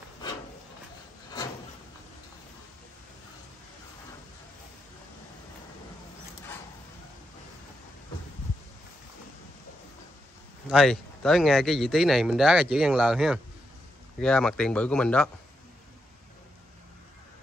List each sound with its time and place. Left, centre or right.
10.7 s speech: centre